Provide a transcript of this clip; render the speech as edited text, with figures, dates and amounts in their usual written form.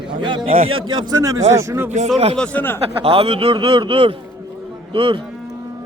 Ya bir kıyak yapsana bize, şunu bir sorgulasana. Abi dur dur dur. Dur.